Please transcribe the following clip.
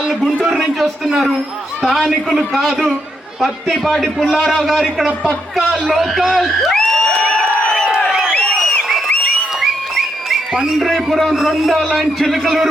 గుంటూరు నుంచి వస్తున్నారు, స్థానికులు కాదు. పత్తిపాటి పుల్లారావు గారు ఇక్కడ పక్కా లోకల్. పండ్రీపురం రెండో లైన్ చిలకలూరు.